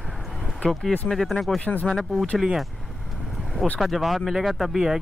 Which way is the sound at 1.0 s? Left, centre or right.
Centre.